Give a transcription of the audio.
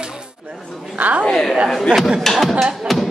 Ah, yeah.